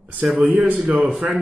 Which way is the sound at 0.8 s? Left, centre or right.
Centre.